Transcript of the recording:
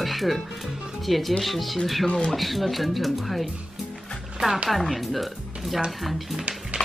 是姐姐时期的时候，我吃了整整快大半年的一家餐厅。